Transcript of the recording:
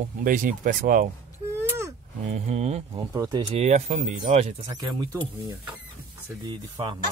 Um beijinho pro pessoal. Uhum. Vamos proteger a família. Ó, gente, essa aqui é muito ruim, ó. Essa de farmácia.